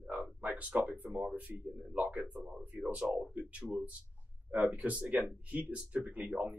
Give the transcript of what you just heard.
Microscopic thermography and lock-in thermography, those are all good tools because, again, heat is typically